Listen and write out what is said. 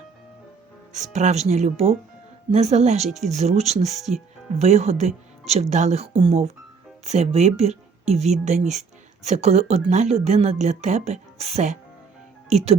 Справжня любов не залежить від зручності, вигоди чи вдалих умов. Це вибір і відданість. Це коли одна людина для тебе все, і тобі.